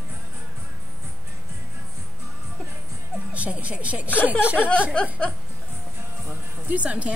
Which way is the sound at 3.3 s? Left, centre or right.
Right.